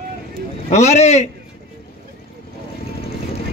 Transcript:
हमारे।